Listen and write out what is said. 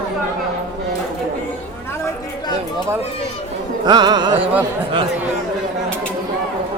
Gopal.